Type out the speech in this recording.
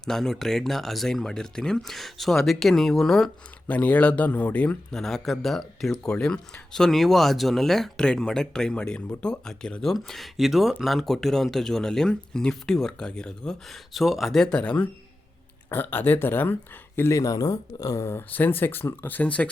ನಾನು ಟ್ರೇಡ್ನ ಅಸೈನ್ ಮಾಡಿರ್ತೀನಿ. ಸೊ ಅದಕ್ಕೆ ನೀವು ನಾನು ಹೇಳೋದ ನೋಡಿ, ನಾನು ಹಾಕೋದ ತಿಳ್ಕೊಳ್ಳಿ. ಸೊ ನೀವು ಆ ಝೋನಲ್ಲೇ ಟ್ರೇಡ್ ಮಾಡೋಕ್ಕೆ ಟ್ರೈ ಮಾಡಿ ಅಂದ್ಬಿಟ್ಟು ಹಾಕಿರೋದು. ಇದು ನಾನು ಕೊಟ್ಟಿರೋವಂಥ ಝೋನಲ್ಲಿ ನಿಫ್ಟಿ ವರ್ಕ್ ಆಗಿರೋದು. ಸೊ ಅದೇ ಥರ ಇಲ್ಲಿ ನಾನು ಸೆನ್ಸೆಕ್ಸ್.